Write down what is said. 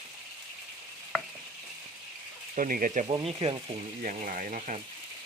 ตัวนี้ก็จะบ่มีเครื่องปรุงอีหยังหลายเนาะครับ